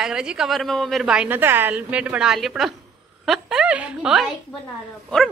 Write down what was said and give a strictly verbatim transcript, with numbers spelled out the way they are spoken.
जी cover में वो मेरे भाई ने तो हेलमेट बना लिया अपना। और बाइक बना रहा हूँ। और।